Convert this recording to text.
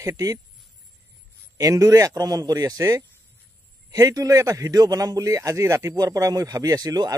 খেতিত এন্দুৰে আক্ৰমণ কৰি আছে, সেইটো লৈ এটা ভিডিঅ' বনাম বুলি আজি ৰাতিপুৱাৰ পৰা মই ভাবি আছিলোঁ।